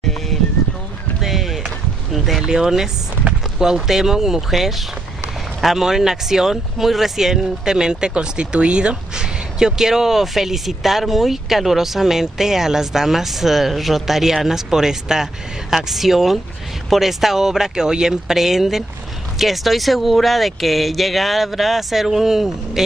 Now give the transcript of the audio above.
El Club de Leones Cuauhtémoc Mujer, Amor en Acción, muy recientemente constituido. Yo quiero felicitar muy calurosamente a las damas rotarianas por esta acción, por esta obra que hoy emprenden, que estoy segura de que llegará a ser un